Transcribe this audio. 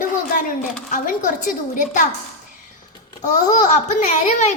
കൊണ്ടുപോകാനുണ്ട്. അവൻ കുറച്ച് ദൂരത്താ. ഓഹോ, അപ്പൊ നേരെ.